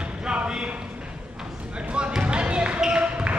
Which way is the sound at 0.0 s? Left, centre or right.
Right.